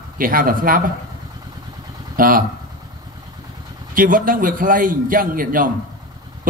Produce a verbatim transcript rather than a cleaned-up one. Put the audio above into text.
គេហៅថាស្លាប់។ អជីវិតហ្នឹងវាខ្លីអញ្ចឹងញាតិញោម។